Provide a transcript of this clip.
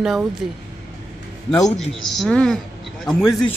Naudhi. Naudhi. Amwezi.